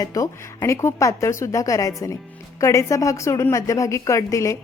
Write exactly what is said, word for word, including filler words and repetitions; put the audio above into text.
तो आणि खूप पातळसुद्धा करायचं नाही. कडेचा भाग सोडून मध्यभागी कट दिले.